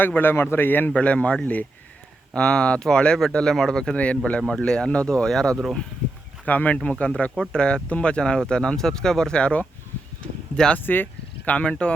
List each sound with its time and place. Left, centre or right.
0.0 s speech: left; by 3.9 s centre
3.9 s speech: left
6.4 s speech: left
10.8 s speech: left; by 11.9 s centre